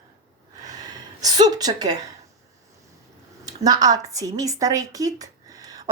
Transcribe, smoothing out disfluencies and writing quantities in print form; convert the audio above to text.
Супчики на акції "Мій старий кіт".